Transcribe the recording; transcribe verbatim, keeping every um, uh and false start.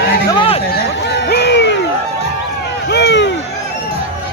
ನಡೀತಾ ಇದೆ.